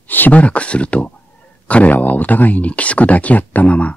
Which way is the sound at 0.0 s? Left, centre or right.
Left.